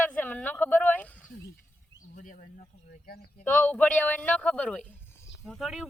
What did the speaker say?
છે, મને ન ખબર હોય? તો ઉભડિયા હોય ને ન ખબર હોય, હું થોડી.